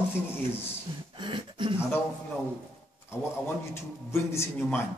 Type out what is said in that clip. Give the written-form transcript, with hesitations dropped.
Thing is, I don't, you know, I want you to bring this in your mind.